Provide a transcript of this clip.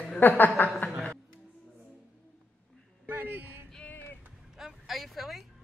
Ready? Yeah. Are you filming?